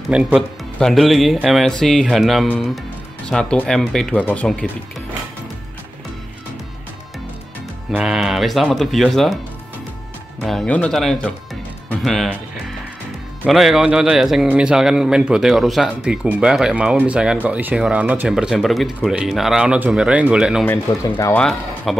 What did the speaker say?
Mainboard bundle iki MSI H61 MP20G3. Nah, wis ta metu BIOS to. Nah, ngono carane, Cok. Ngono ya kanca-kanca ya, sing misalkan mainboard kok rusak dikumbah kayak mau, misalkan kok isih ora ono jumper-jumper kuwi digoleki. Nek ora ono jumpere golek nang mainboard sing kawak apa.